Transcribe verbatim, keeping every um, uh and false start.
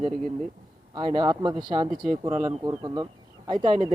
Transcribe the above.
జరిగింది. ఆయన ఆత్మకి శాంతి చేకూరాలని కోరుకుందాం. అయితే ఆయన.